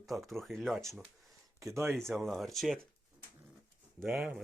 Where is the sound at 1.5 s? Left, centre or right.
Right.